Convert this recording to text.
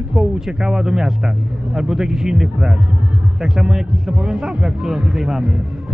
Szybko uciekała do miasta albo do jakichś innych prac. Tak samo jak i snopowiązałka, którą tutaj mamy.